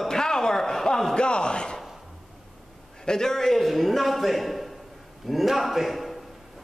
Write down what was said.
Power of God. And there is nothing, nothing.